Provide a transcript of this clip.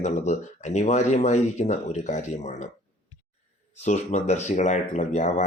എന്നുള്ളത് അനിവാര്യമായിരിക്കുന്ന ഒരു കാര്യമാണ്. സൂക്ഷ്മദർശികളായിട്ടുള്ള.